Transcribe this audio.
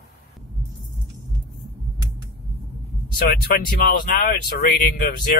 So at 20 miles an hour, it's a reading of